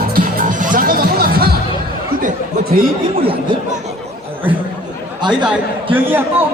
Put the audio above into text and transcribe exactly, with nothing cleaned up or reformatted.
잠깐만, 음악 카. 근데 뭐 대인 인물이 안 되는 거야. 아니다, 경희야 또.